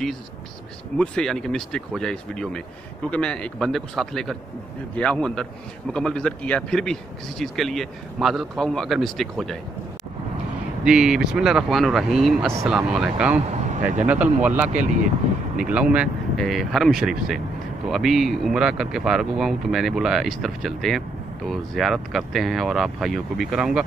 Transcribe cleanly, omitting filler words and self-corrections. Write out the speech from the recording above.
चीज़ मुझसे यानी कि मिस्टेक हो जाए इस वीडियो में, क्योंकि मैं एक बंदे को साथ लेकर गया हूँ अंदर, मुकम्मल विज़िट किया है, फिर भी किसी चीज़ के लिए माज़रत ख्वाह हूँ अगर मिस्टेक हो जाए। जी बिस्मिल्लाहिर्रहमानिर्रहीम, अस्सलाम वालेकुम। जन्नतुल मुअल्ला के लिए निकला हूँ मैं हरम शरीफ से, तो अभी उम्रा करके फ़ारिग हुआ हूँ, तो मैंने बोला इस तरफ चलते हैं तो ज़ियारत करते हैं और आप भाइयों को भी कराऊँगा।